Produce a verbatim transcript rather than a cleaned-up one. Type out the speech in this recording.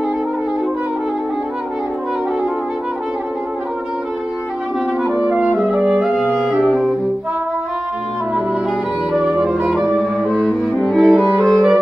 (no speech)